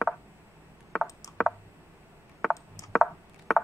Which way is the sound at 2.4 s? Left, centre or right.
Centre.